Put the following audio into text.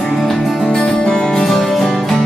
(no speech)